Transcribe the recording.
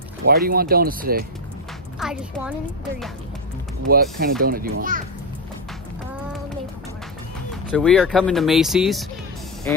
Why do you want donuts today? I just want them. They're yummy. What kind of donut do you want? Maple bark. So we are coming to Macy's.